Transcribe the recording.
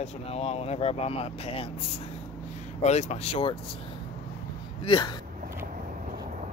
From now on, whenever I buy my pants, or at least my shorts. Yeah.